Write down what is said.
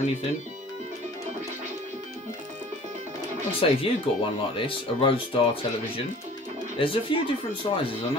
Anything. I'll say if you've got one like this, a Roadstar television, there's a few different sizes. I